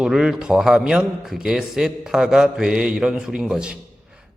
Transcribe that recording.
를 더하면 그게 세타가 돼, 이런 소린 거지.